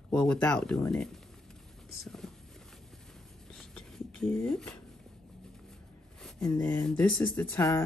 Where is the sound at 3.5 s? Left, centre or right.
Centre.